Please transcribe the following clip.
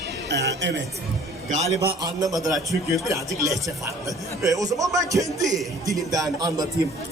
Evet. Galiba anlamadılar çünkü birazcık lehçe farklı. O zaman ben kendi dilimden anlatayım.